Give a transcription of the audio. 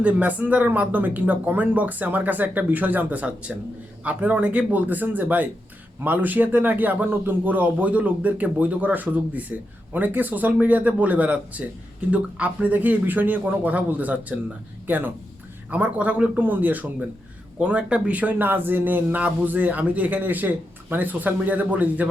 যে মেসেঞ্জারের মাধ্যমে কিংবা কমেন্ট বক্সে আমার কাছে একটা বিষয় জানতে চাচ্ছেন। আপনারা অনেকেই বলতেছেন যে ভাই, মালয়েশিয়াতে নাকি আবার নতুন করে অবৈধ লোকদেরকে বৈধ করার সুযোগ দিছে। অনেকে সোশ্যাল মিডিয়াতে বলে বেড়াচ্ছে, কিন্তু আপনি দেখি এই বিষয় নিয়ে কোনো কথা বলতে চাচ্ছেন না কেন? আমার কথাগুলো একটু মন দিয়ে শুনবেন। কোনো একটা বিষয় না জেনে না বুঝে আমি তো এখানে এসে মানে সোশ্যাল মিডিয়াতে বলে দিতে